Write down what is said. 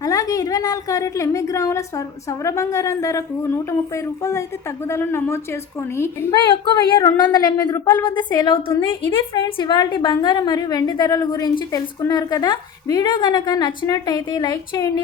అలాగే 24 క్యారెట్ల 8 గ్రాముల సవర బంగారం ధరకు 130 రూపాయలు అయితే తగ్గుదలను నమోదు చేసుకొని 81,208 రూపాయల వద్ద సేల్ అవుతుంది. ఇది ఫ్రెండ్స్, ఇవాళ బంగారం మరియు వెండి ధరల గురించి తెలుసుకున్నారు కదా. వీడియో గనక నచ్చినట్టయితే లైక్ చేయండి.